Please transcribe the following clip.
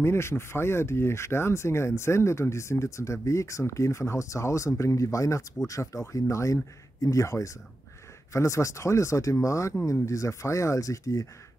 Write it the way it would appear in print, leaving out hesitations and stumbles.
Ökumenischen Feier die Sternsinger entsendet und die sind jetzt unterwegs und gehen von Haus zu Haus und bringen die Weihnachtsbotschaft auch hinein in die Häuser. Ich fand das was Tolles heute Morgen in dieser Feier, als ich die